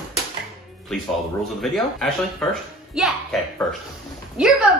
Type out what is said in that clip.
Please follow the rules of the video. Ashley, first? Yeah. Okay, first. You're